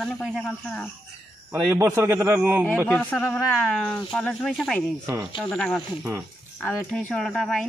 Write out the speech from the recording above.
ପଇସା ଖର୍ଚ୍ଚ। ମାନେ ଏ ବର୍ଷର କେତେଟା? ଏ ବର୍ଷର ପୁରା କଲେଜ ପଇସା ପାଇଯାଇଛି, 14ଟା କରିଥିଲି, ଆଉ ଏଠି 16ଟା ପାଇନି।